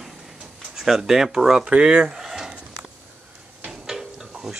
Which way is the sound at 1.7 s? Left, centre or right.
Centre.